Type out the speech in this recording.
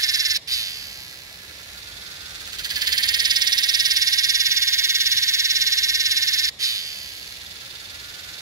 (no speech)